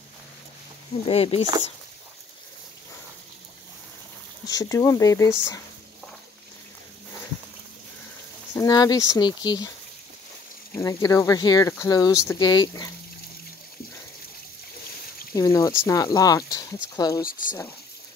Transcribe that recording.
Hey, babies. What you doing, babies? So now I be sneaky. And I get over here to close the gate. Even though it's not locked, it's closed, so.